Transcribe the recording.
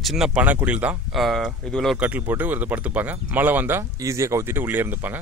சின்ன பனைக்குடில் தான். இதுல ஒரு கட்டில் போட்டு ஒரு படுத்துப்பாங்க. மழை வந்தால் ஈஸியாக கவுத்திட்டு உள்ளே இருந்துப்பாங்க.